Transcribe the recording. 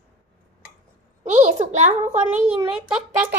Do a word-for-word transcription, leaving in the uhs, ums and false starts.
นี่สุกแล้วทุกคนได้ยินไหมแต๊กแต๊ก